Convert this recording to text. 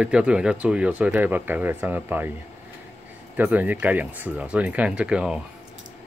调度员要注意哦，所以他要把它改回来3281。调度员已经改两次了，所以你看这个哦。